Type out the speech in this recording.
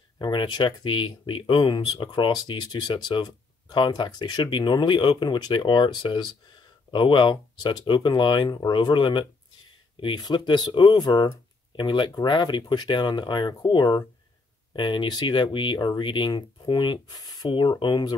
And we're going to check the ohms across these two sets of contacts. They should be normally open, which they are. It says OL, so that's open line or over limit. We flip this over and we let gravity push down on the iron core, and you see that we are reading 0.4 ohms.